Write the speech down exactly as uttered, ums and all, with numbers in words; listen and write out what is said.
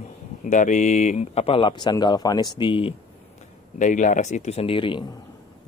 dari apa lapisan galvanis di dari laras itu sendiri.